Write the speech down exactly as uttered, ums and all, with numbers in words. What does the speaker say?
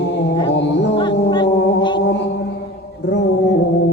อมล้อม โร